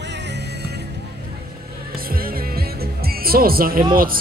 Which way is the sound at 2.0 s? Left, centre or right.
Right.